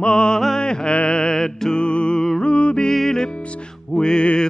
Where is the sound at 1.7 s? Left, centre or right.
Left.